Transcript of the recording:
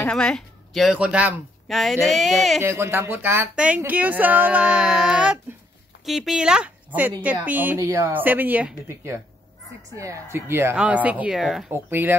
ทำไม เจอคนทำ ไหนดิ เจอคนทำโปสการ์ด Thank you so much. กี่ปีละเสร็จ7ปี How many year? 7 year. The picture. 6 year. 6 year. อ๋อ 6 year. 6ปีแล้ว.